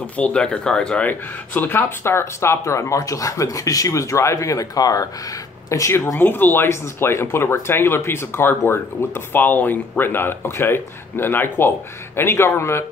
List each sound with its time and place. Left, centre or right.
0.0 s speech: centre; by 12.8 s left